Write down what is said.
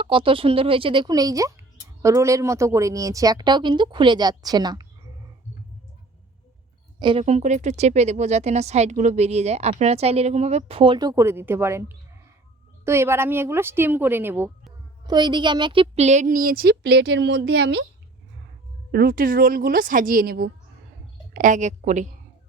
কত সুন্দর হয়েছে দেখুন, এই যে রোলের মতো করে নিয়েছি, একটাও কিন্তু খুলে যাচ্ছে না। এরকম করে একটু চেপে দেবো যাতে না সাইডগুলো বেরিয়ে যায়। আপনারা চাইলে এরকমভাবে ফোল্ডও করে দিতে পারেন। তো এবার আমি এগুলো স্টিম করে নেব। তো এইদিকে আমি একটি প্লেট নিয়েছি, প্লেটের মধ্যে আমি রুটির রোলগুলো সাজিয়ে নেব এক এক করে।